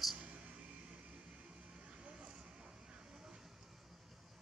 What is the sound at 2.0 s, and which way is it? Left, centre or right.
Vehicle, right.